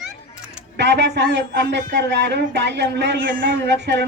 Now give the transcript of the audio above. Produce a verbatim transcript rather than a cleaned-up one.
బాబాసాహెబ్ అంబేద్కర్ గారు బాల్యంలో ఎన్నో వివక్షలను.